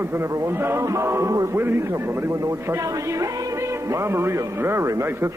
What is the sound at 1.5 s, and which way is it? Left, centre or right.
Speech, right.